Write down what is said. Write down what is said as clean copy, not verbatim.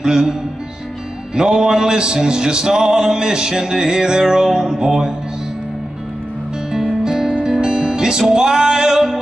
Blues. No one listens, just on a mission to hear their own voice. It's a wild.